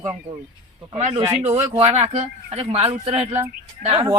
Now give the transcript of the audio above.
કામ કરું. અમારે ડોશી ડોહો ખોવા રાખે અને માલ ઉતરે એટલે દાડો.